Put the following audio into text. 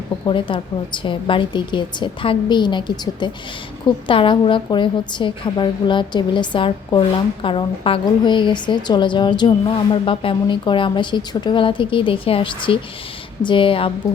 করে তারপর হচ্ছে বাড়িতে গিয়েছে, থাকবেই না কিছুতে। খুব তাড়াহুড়া করে হচ্ছে খাবারগুলা টেবিলে সার্ভ করলাম, কারণ পাগল হয়ে গেছে চলে যাওয়ার জন্য। আমার বাপ এমনই করে, আমরা সেই ছোটোবেলা থেকেই দেখে আসছি যে আব্বু।